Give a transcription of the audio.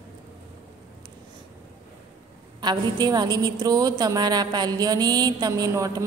આવી રીતે વાલી મિત્રો, તમારા પાલ્યને તમે નોટમાં.